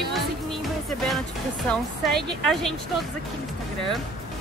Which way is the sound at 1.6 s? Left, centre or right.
Centre.